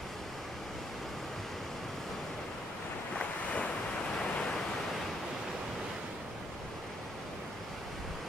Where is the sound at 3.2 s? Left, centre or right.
Left.